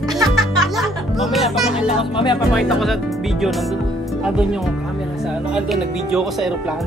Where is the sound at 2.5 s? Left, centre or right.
Centre.